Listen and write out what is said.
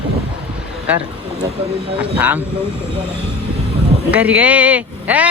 कर थांब घरी गे.